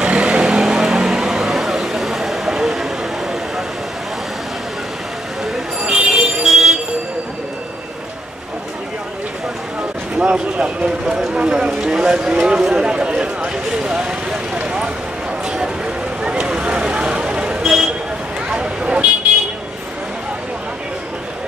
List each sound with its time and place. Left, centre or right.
0.0 s vehicle: right
5.4 s vehicle: centre
10.1 s a sound: centre
12.4 s clip-clop: centre
12.6 s a sound: centre
16.2 s vehicle: centre